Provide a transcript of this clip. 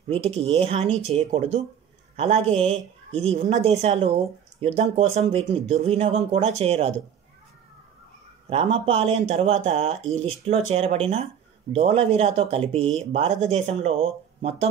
వీటికి ఏ హాని చేయకూడదు. అలాగే ఇది ఉన్న దేశాలు యుద్ధం కోసం వీటిని దుర్వినియోగం కూడా చేయరాదు. రామప్ప ఆలయం తరువాత ఈ లిస్టులో చేరబడిన ధోలవీరాతో కలిపి భారతదేశంలో మొత్తం